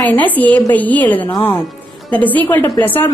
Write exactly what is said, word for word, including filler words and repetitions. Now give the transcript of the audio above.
Minus A by E எழுதணும். That is equal to plus or.